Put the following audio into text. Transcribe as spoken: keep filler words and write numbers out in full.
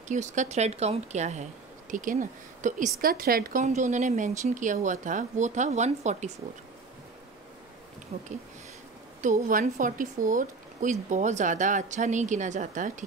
कि उसका thread count क्या है, ठीक है ना। तो इसका थ्रेड काउंट जो उन्होंने मेंशन किया हुआ था वो था one forty four. Okay, तो one forty four कोई बहुत ज़्यादा अच्छा नहीं गिना जाता, ठीक।